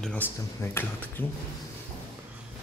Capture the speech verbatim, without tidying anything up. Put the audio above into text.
Do następnej klatki.